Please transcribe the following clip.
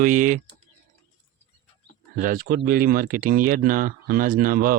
જોઈએ રાજકોટ બેડી માર્કેટિંગ યાર્ડના અનાજના ભાવ.